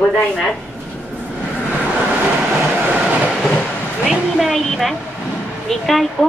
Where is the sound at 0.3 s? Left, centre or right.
Centre.